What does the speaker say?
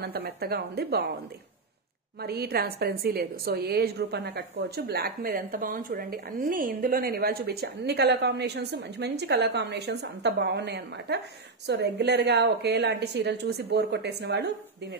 అంత మెత్తగా ఉంది, బాగుంది, మరీ ట్రాన్స్పరెన్సీ లేదు. సో ఏ ఏజ్ గ్రూప్ అన్నా కట్టుకోవచ్చు. బ్లాక్ మీద ఎంత బాగుంది చూడండి. అన్ని ఇందులో నేను ఇవాళ చూపించే అన్ని కలర్ కాంబినేషన్స్ మంచి మంచి కలర్ కాంబినేషన్స్ అంత బాగున్నాయి అనమాట. సో రెగ్యులర్ గా ఒకేలాంటి చీరలు చూసి బోర్ కొట్టేసిన వాళ్ళు దీన్ని.